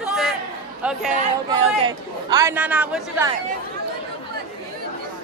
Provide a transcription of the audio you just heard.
Okay. All right, Nana, what you got?